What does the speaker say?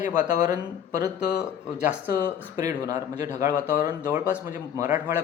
हे वातावरण परत जास्त स्प्रेड होणार, म्हणजे ढगाळ वातावरण जवळपास म्हणजे मराठवाड्या.